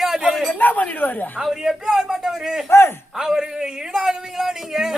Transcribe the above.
அவர் என்ன பண்ணிடுவாரு? அவர் எப்படி மாட்டவரு? அவரு ஈடாகுவீங்களா நீங்க?